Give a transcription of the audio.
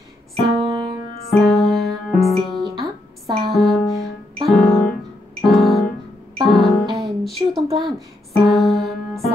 2 3 4 up 3ปั๊บปั๊บปั๊บ and ชูตรงกลาง3